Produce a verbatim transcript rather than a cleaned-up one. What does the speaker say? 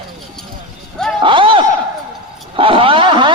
ఆ! ఆహా!